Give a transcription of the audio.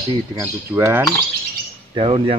Dengan tujuan daun yang